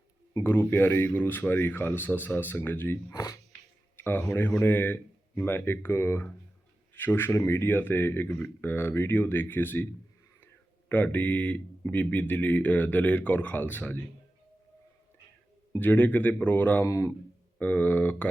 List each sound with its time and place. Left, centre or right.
0.4 s speech: left
3.1 s speech: left
3.9 s speech: left
8.7 s speech: left
15.8 s speech: left
16.8 s speech: left
17.6 s speech: left